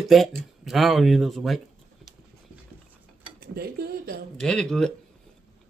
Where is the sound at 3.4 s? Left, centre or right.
Right.